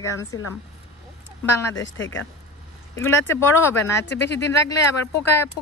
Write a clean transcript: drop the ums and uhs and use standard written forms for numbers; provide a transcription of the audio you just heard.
আনছিলাম বাংলাদেশ থেকে। এগুলো হচ্ছে বড় হবে না, হচ্ছে বেশি দিন রাখলে আবার পোকা।